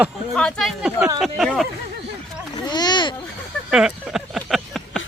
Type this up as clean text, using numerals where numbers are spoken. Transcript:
과자 있는 걸 안 해.